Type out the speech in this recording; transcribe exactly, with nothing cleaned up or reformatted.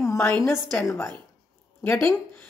Minus ten y. Getting?